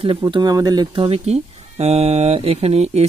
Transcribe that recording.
তাহলে প্রথমে আমাদের লিখতে হবে কি, এখানে এ।